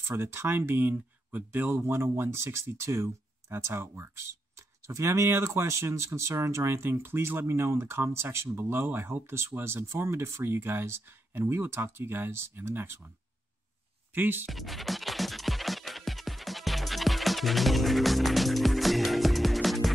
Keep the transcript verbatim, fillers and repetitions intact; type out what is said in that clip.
For the time being, with build one oh one sixty-two, that's how it works. So if you have any other questions, concerns, or anything, please let me know in the comment section below. I hope this was informative for you guys, and we will talk to you guys in the next one. Peace.